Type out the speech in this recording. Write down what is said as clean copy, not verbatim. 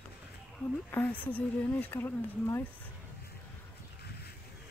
What on earth is he doing? He's got it in his mouth.